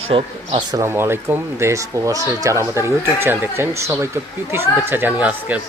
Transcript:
দর্শক আসসালামু আলাইকুম। দেশ প্রবাসে যারা আমাদের ইউটিউব চ্যানেল দেখছেন সবাইকে প্রীতি শুভেচ্ছা জানিয়ে আজকের